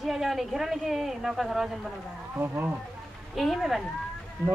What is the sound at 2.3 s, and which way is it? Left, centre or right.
Speech, right.